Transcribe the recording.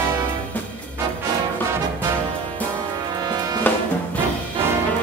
(no speech)